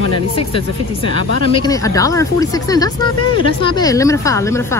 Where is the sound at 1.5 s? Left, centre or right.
Centre.